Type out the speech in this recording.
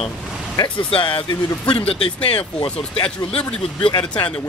Exercise any of the freedom that they stand for. So the Statue of Liberty was built at a time that